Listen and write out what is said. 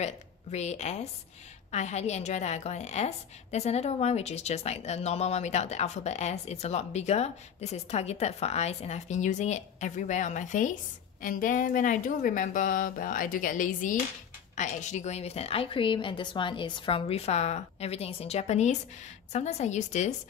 Ray S. I highly enjoy that I got an S. There's another one which is just like a normal one without the alphabet S. It's a lot bigger. This is targeted for eyes and I've been using it everywhere on my face. And then when I do remember, well, I do get lazy, I actually go in with an eye cream, and this one is from Rephr. Everything is in Japanese. Sometimes I use this.